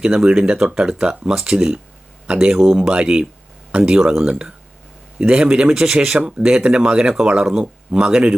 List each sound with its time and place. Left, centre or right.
0.0 s speech: centre